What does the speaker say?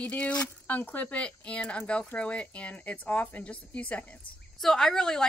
You do unclip it and unvelcro it, and it's off in just a few seconds. So I really like